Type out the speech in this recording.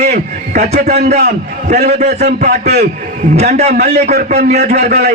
ఖచ్చితంగా తెలుగుదేశం పార్టీ జెండా మళ్ళీ కురుపాం నియోజకవర్గంలో.